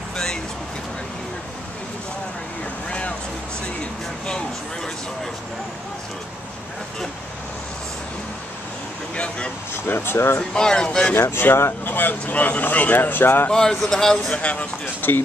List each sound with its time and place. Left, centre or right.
2.9 s vehicle: left
9.1 s speech: left
9.8 s speech: left
10.5 s speech: centre
11.1 s speech: left
11.8 s speech: left
13.5 s speech: centre
14.3 s speech: left
15.0 s speech: left